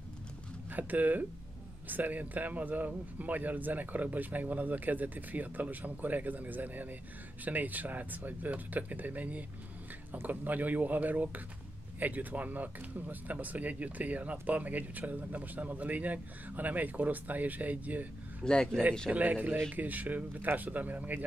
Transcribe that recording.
Hát szerintem az a magyar zenekarokban is megvan az a kezdeti fiatalos, amikor elkezdenek zenélni, és a négy srác, vagy öt, tök mindegy mennyi, akkor nagyon jó haverok, együtt vannak, most nem az, hogy együtt éjjel-nappal, meg együtt csajoznak, de most nem az a lényeg, hanem egy korosztály és egy lelkileg és lelkileg és társadalmilag.